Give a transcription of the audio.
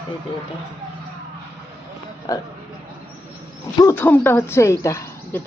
এই যে এটা, আর প্রথমটা হচ্ছে এইটা, যেটা।